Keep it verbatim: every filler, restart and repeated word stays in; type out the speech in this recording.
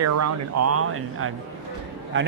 Around in awe, and I, I